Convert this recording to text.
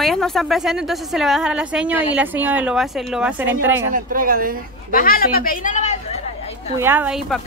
Ellos no están presentes, entonces se le va a dejar a la seño y la seño lo va a hacer entrega. Bájalo, papi, ahí no lo va a hacer. Ahí está. Cuidado ahí, papi.